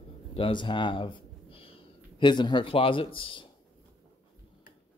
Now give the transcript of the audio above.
Does have his and her closets.